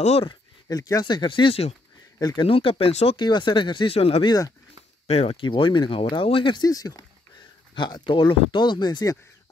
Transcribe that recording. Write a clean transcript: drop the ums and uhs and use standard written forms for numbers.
El que hace ejercicio, el que nunca pensó que iba a hacer ejercicio en la vida. Pero aquí voy, miren, ahora hago ejercicio. Todos me decían,